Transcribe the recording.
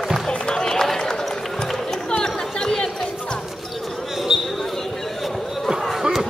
No importa, está bien pensar.